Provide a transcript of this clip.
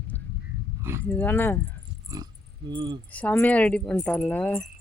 இதுதானே? சாமியாக ரெடி பண்ணிட்டார்ல.